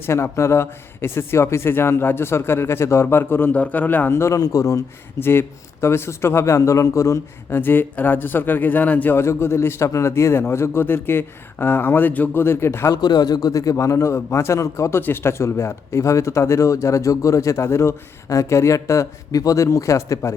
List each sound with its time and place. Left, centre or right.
0.0 s a man's voice: left
4.1 s a man's voice: left
5.2 s a man's voice: left
7.5 s speech: left
9.1 s a man's voice: left
12.9 s a man's voice: left